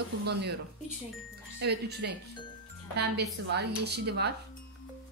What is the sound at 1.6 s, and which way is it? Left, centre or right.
A woman's voice, right.